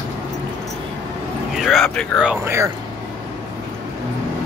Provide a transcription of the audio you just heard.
You dropped it, girl. Here.